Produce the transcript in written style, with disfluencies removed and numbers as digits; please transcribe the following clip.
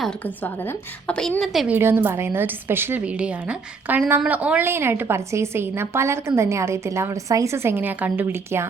എല്ലാവർക്കും സ്വാഗതം. അപ്പോൾ ഇന്നത്തെ വീഡിയോ എന്ന് പറയുന്നത് ഒരു സ്പെഷ്യൽ വീഡിയോ ആണ്. കാരണം നമ്മൾ ഓൺലൈനായിട്ട് പർച്ചേസ് ചെയ്യുന്ന പലർക്കും തന്നെ അറിയത്തില്ല അവരുടെ സൈസസ് എങ്ങനെയാണ് കണ്ടുപിടിക്കുക.